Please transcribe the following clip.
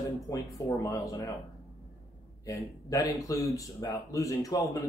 7.4 miles an hour. And that includes about losing 12 minutes.